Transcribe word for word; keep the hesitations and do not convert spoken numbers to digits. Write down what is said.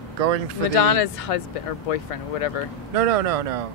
Going for Madonna's husband or boyfriend or whatever. The... No, no, no, no.